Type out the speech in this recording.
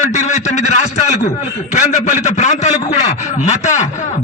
29 రాష్ట్రాలకు, కేంద్రపాలిత ప్రాంతాలకు కూడా మత